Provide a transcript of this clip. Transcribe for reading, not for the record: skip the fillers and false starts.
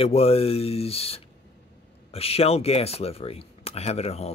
It was a Shell gas livery. I have it at home.